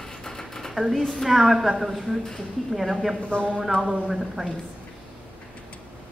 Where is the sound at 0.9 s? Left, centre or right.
Centre.